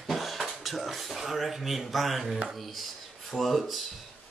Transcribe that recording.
Tough. I recommend buying one of these floats.